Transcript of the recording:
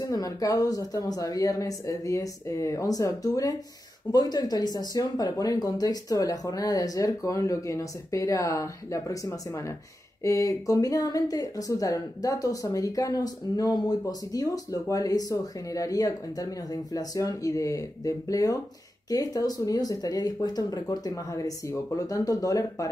De mercados, ya estamos a viernes 10, 11 de octubre. Un poquito de actualización para poner en contexto la jornada de ayer con lo que nos espera la próxima semana. Combinadamente resultaron datos americanos no muy positivos, lo cual eso generaría en términos de inflación y de empleo que Estados Unidos estaría dispuesto a un recorte más agresivo. Por lo tanto, el dólar para